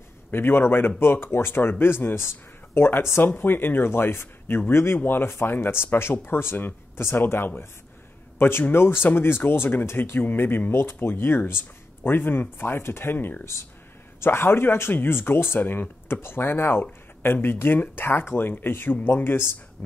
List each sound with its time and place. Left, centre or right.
0.3 s speech: left